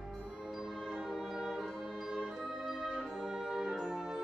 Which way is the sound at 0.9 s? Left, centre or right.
Centre.